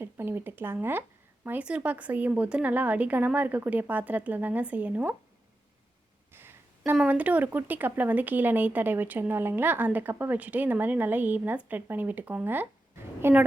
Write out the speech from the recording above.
Spread பண்ணி விட்டுக்கலாங்க. மைசூர் பாக் செய்யும்போது நல்லா அடிகனமாக இருக்கக்கூடிய பாத்திரத்தில் தாங்க செய்யணும். நம்ம வந்துட்டு ஒரு குட்டி கப்பில் வந்து கீழே நெய் தடவி வச்சுருந்தோம் இல்லைங்களா, அந்த கப்பை வச்சுட்டு இந்த மாதிரி நல்லா ஈவனாக ஸ்ப்ரெட் பண்ணி விட்டுக்கோங்க. என்னோடய